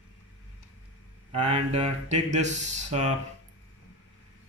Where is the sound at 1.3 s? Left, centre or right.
Centre.